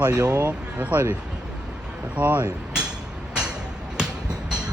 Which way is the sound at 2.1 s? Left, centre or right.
Right.